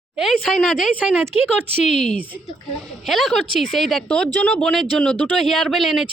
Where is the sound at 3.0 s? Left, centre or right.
Centre.